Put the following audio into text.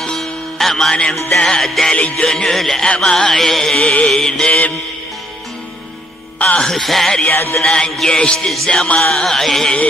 Emanim de deli gönül emanim. Ah feryadına geçti zamanım.